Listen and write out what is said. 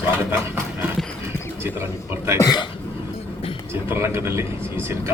ಸ್ವಾಗತ. ಚಿತ್ರರಂಗಕ್ಕೆ ಬರ್ತಾ ಇದ್ದೀರಾ. ಚಿತ್ರರಂಗದಲ್ಲಿ ಈ ಸಿನಿಮಾ.